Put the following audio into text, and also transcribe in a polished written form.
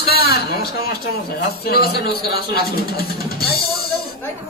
নমস্কার মাস্টার মশাই, আসছি। নমস্কার নমস্কার, আসুন আসুন।